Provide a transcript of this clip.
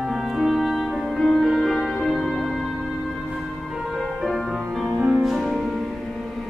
(no speech)